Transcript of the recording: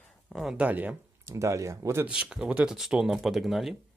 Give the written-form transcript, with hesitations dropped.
Далее. Вот этот стол нам подогнали.